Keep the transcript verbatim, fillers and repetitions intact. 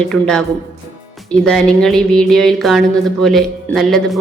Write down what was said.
ട്ടുണ്ടാകും. ഇതാ നിങ്ങൾ ഈ വീഡിയോയിൽ കാണുന്നത് പോലെ നല്ലതുപോലെ.